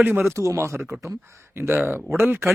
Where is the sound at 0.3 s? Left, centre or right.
Right.